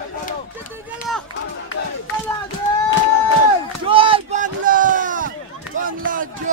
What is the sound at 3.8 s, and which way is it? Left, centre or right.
Chop, centre.